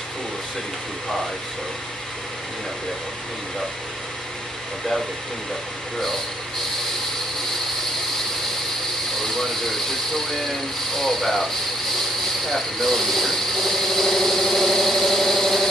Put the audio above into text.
Tool is sitting too high, so we may not be able to clean it up. But that'll get cleaned up with the drill. What we want to do is just go in, oh, about half a millimeter.